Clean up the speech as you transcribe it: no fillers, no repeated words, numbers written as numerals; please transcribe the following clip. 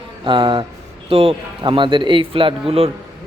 তো আমাদের এই ফ্ল্যাটগুলোর।